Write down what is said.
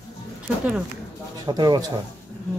17। 17 বছর।